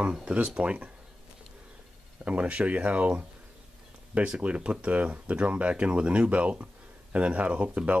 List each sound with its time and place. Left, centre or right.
0.0 s speech: right
2.2 s speech: right
4.3 s speech: right